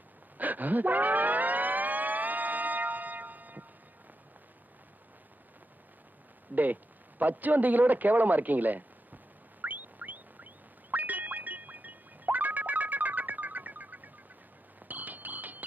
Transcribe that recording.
டே, பச்சோந்திகளோட கேவலமா இருக்கீங்களே.